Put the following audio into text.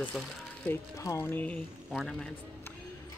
There's a fake pony ornaments.